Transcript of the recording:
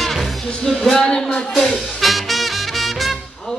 Just look right in my face.